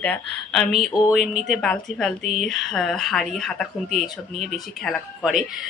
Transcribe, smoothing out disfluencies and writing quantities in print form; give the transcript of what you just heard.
ও এমনিতে বালতি ফালতি, হাঁড়ি, হাতা খুন্তি এইসব নিয়ে বেশি খেলা করে।